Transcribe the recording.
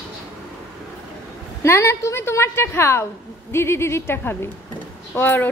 না না, তুমি তোমারটা খাও, দিদি দিদিরটা খাবে। ওর।